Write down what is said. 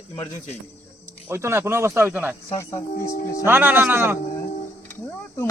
Emergency হয়ে গেছে। হইতো না, কোনো অবস্থা হইতো না। Sir, sir, please, please. না, না, না, না, না।